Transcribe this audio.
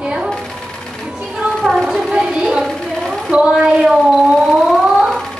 싱그러운 바람 춤까지. 좋아요.